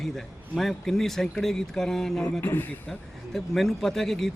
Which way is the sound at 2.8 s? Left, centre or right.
Centre.